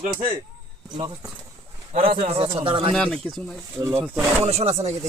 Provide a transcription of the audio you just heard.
আছে। না না, কিছু নাই। মনে শোনা আছে নাকি?